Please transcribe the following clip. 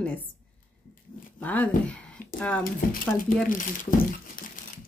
Padre. Para el viernes, disculpen.